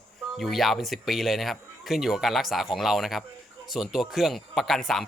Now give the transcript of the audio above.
อยู่ยาวเป็น 10 ปีเลยนะครับ ขึ้นอยู่กับการรักษาของเรานะครับ ส่วนตัวเครื่องประกัน 3